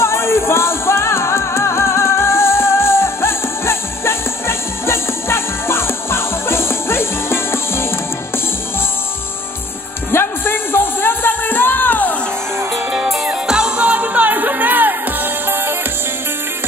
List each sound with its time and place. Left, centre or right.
0.0 s music: left
10.1 s music: left
13.2 s music: centre
13.8 s music: right